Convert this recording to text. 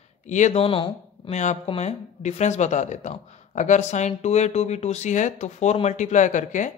ये दोनों में आपको मैं डिफरेंस बता देता हूँ। अगर sine 2A 2B 2C है तो 4 मल्टीप्लाई करके।